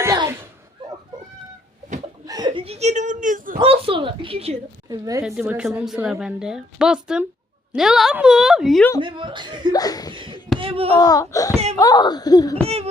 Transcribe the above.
İki kere vuruyorsun. Al sana iki kere. Evet. Hadi bakalım, sıra bende. Bastım. Ne lan bu? Yok. Ne bu? Ne bu? Aa. Ne bu? Aa. Ne bu?